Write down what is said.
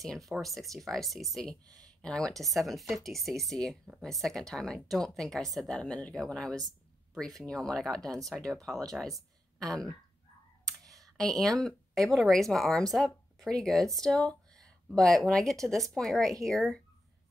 And 465 cc, and I went to 750 cc my second time. I don't think I said that a minute ago when I was briefing you on what I got done, so I do apologize. I am able to raise my arms up pretty good still, but when I get to this point right here,